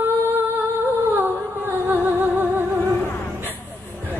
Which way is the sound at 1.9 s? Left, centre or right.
Right.